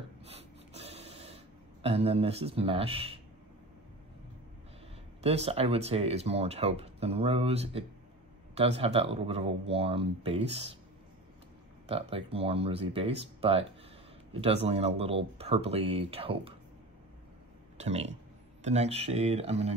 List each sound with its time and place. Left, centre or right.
0.2 s snort: centre
5.2 s speech: centre
11.9 s speech: centre
17.7 s speech: centre